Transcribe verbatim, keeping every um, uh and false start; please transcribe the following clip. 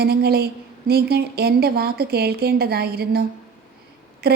ജനങ്ങളേ, നിങ്ങൾ എന്റെ വാക്ക് കേൾക്കേണ്ടതായിരുന്നു.